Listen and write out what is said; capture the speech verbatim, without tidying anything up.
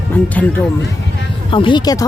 มันชันรม ของพี่แก